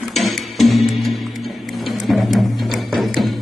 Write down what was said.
(no speech)